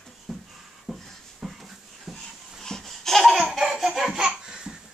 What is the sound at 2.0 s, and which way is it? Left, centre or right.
Babbling, centre.